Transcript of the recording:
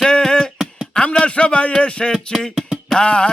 আমরা সবাই এসেছি।